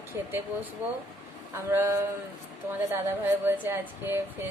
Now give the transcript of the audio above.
খেতে বসবো আমরা। তোমাদের দাদা ভাই বলছে আজকে।